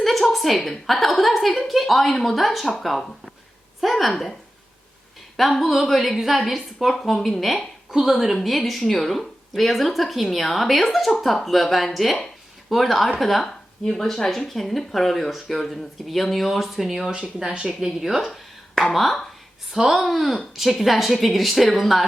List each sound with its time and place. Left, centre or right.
0.0 s a woman's voice: centre
3.9 s a woman's voice: centre
5.4 s a woman's voice: centre
6.9 s a woman's voice: centre
17.1 s speech: centre
18.3 s a sound: centre
18.9 s a woman's voice: centre